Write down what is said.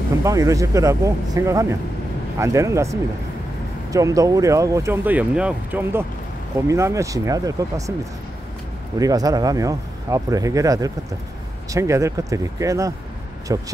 금방 이루어질 거라고 생각하면 안 되는 것 같습니다. 좀 더 우려하고 좀 더 염려하고 좀 더 고민하며 지내야 될 것 같습니다. 우리가 살아가며 앞으로 해결해야 될 것들, 챙겨야 될 것들이 꽤나 적지.